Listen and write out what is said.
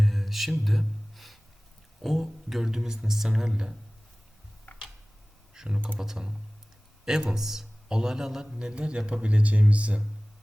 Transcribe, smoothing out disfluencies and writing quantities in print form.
Şimdi o gördüğümüz nesnelerle şunu kapatalım. Events olaylarla neler yapabileceğimizi.